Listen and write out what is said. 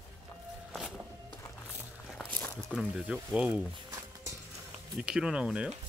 몇 그램 되죠? 와우, 2kg 나오네요.